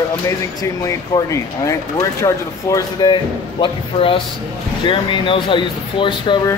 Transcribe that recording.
Amazing team lead, Courtney. All right, we're in charge of the floors today. Lucky for us, Jeremy knows how to use the floor scrubber.